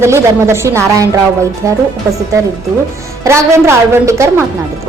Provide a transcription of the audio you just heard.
ಧರ್ಮದರ್ಶಿ ನಾರಾಯಣರಾವ್ ವೈದ್ಯರು ಉಪಸ್ಥಿತರಿದ್ದರು. ರಾಘವೇಂದ್ರ ಆಳ್ವಂಡಿಕರ್ ಮಾತನಾಡಿದರು.